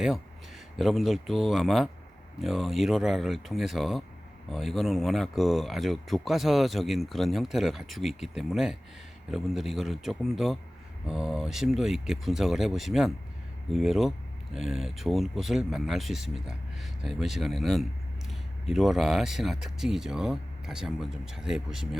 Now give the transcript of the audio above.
여러분들도 아마 1월화를 통해서 이거는 워낙 그 아주 교과서적인 그런 형태를 갖추고 있기 때문에 여러분들이 이거를 조금 더 심도 있게 분석을 해보시면 의외로 좋은 꽃을 만날 수 있습니다. 자, 이번 시간에는 1월화 신화 특징이죠. 다시 한번 좀 자세히 보시면.